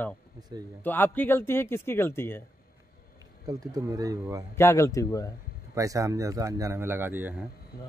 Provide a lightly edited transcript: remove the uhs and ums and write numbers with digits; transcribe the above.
ऐसे ही है। तो आपकी गलती है, किसकी गलती है? गलती तो मेरे ही हुआ है। क्या गलती हुआ है? पैसा हम जैसा अनजाने में लगा दिए हैं।